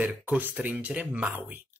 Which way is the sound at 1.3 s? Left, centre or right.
Right.